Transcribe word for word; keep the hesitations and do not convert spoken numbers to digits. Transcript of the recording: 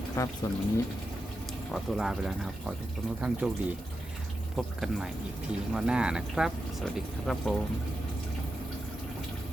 ครับส่วนวันนี้ ขอตัวลาไปแล้วนะครับ ขอทุกคนทุกท่านโชคดี พบกันใหม่อีกทีงวดหน้านะครับ สวัสดีครับผม